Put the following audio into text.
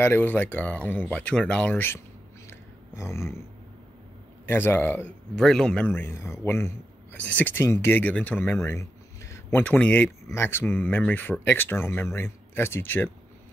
It was like almost about $200. It has a very low memory, 16 gig of internal memory, 128 maximum memory for external memory, SD chip.